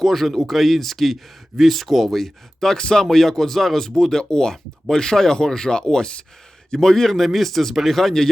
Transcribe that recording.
кожен український військовий. Так само, як от зараз буде Большая Горжа, ось. Ймовірне місце зберігання.